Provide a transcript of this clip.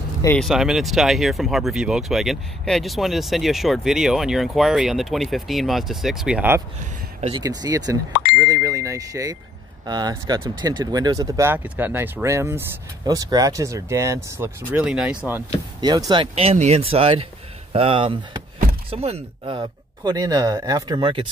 Hey Simon, it's Ty here from Harbourview Volkswagen. Hey, I just wanted to send you a short video on your inquiry on the 2015 Mazda 6 we have. As you can see, it's in really, really nice shape. It's got some tinted windows at the back. It's got nice rims, no scratches or dents. Looks really nice on the outside and the inside. Someone put in a aftermarket